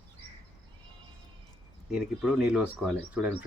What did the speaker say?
దీనికి ఇప్పుడు నీళ్ళు పోసుకోవాలి. చూడండి.